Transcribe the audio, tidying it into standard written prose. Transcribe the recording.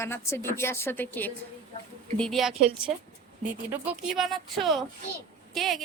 বানাচ্ছে দিদিয়ার সাথে কেক। দিদিয়া খেলছে। দিদি ডুগু কি বানাচ্ছ? কেক।